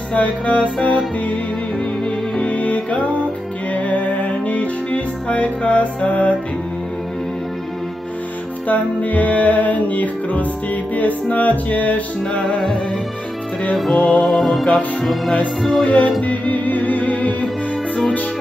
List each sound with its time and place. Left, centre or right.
0.1 s music: left
2.5 s music: left
8.6 s music: left
12.3 s music: left
13.7 s music: centre
15.8 s music: left